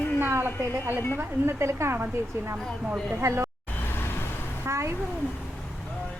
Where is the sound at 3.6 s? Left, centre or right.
Left.